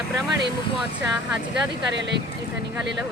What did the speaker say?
प्रमाणे मूक मोर्चा हा जिल्हाधिकारी कार्यालय इथं निघालेला होता.